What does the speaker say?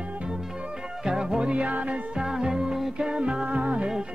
ከሆድ ያነሳኸኝ ከማህፀን።